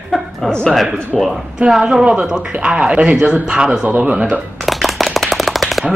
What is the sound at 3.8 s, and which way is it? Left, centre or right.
Speech, right.